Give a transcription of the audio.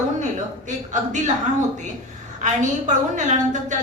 नेलं. ते अगदी लहान होते आणि पळवून नेल्यानंतर त्या